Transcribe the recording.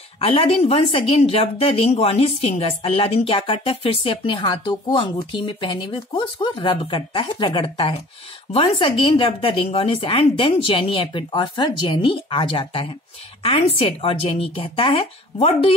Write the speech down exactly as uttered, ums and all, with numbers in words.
Aladdin once again rubbed the ring on his fingers. Aladdin क्या करता है, फिर से अपने हाथों को अंगूठी में पहने हुए को उसको रब करता है, रगड़ता है। Once again rubbed the ring on his and then Genie appeared, और फिर जेनी आ जाता है। एंड सेड, और जेनी कहता है, what do